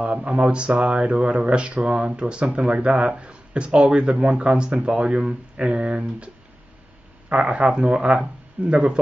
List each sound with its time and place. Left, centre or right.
0.0 s speech: right
7.3 s speech: right